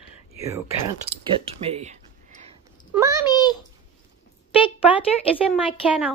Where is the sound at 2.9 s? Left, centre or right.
Centre.